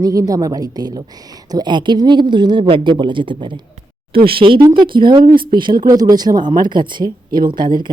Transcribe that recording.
কিন্তু আমার বাড়িতে এলো। তো একই দিনে কিন্তু দুজনের বার্থডে বলা যেতে পারে। তো সেই দিনটা কীভাবে আমি স্পেশাল করে তুলেছিলাম আমার কাছে এবং তাদের কাছে।